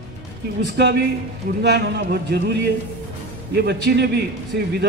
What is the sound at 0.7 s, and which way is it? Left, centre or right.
A man's voice, right.